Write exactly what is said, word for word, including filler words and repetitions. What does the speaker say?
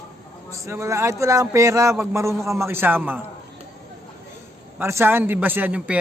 Basta wala, kahit wala kang pera, pag marunong ka makisama. Para sa akin, di ba siya yung pera?